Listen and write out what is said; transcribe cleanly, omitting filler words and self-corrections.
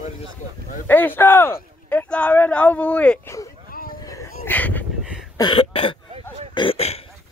It's sure. It's already over with.